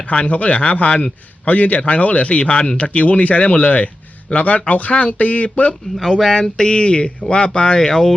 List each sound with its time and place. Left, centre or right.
0.0 s speech: left
6.3 s speech: centre
6.7 s speech: left